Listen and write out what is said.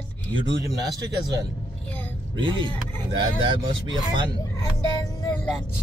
You do gymnastic as well? Yeah. Really? That must be a fun. And then the lunch.